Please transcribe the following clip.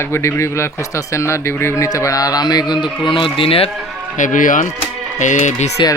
লাগবে, DVD player খুঁজতেছেন না, ডিভিডি নিতে পারেন। আর আমি কিন্তু পুরোনো দিনের এভরিওয়ান এই ভিসিআর।